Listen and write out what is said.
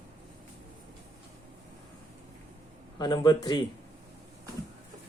हा नंबर 3.